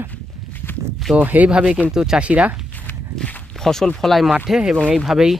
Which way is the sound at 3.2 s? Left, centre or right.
Centre.